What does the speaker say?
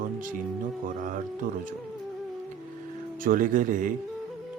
জীর্ণ করার তো রজনী। চলে গেলে।